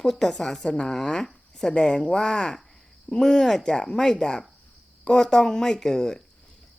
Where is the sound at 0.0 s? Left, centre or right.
Centre.